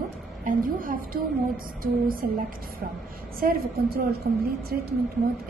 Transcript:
And you have two modes to select from. SERVOcontrol Complete Treatment Mode.